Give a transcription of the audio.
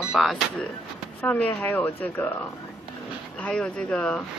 巴士，上面还有这个。